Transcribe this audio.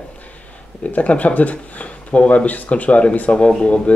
Tak naprawdę połowa by się skończyła remisowo, byłoby